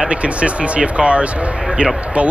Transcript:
The consistency of cars, you know, below.